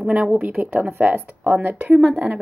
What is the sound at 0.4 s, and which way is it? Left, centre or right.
Speech, right.